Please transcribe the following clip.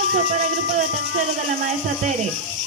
Para el grupo de tercero de la maestra Tere.